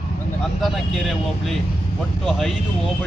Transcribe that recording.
ಹಂದನಕೆರೆ ಹೋಬಳಿ, ಒಟ್ಟು 5 ಹೋಬಳಿ.